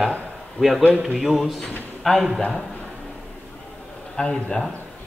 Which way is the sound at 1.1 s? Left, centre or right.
Centre.